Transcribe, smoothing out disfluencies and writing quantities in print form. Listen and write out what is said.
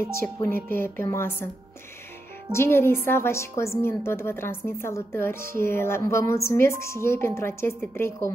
Ce pune pe masă. Ginerii Sava și Cosmin tot vă transmit salutări și vă mulțumesc și ei pentru aceste trei.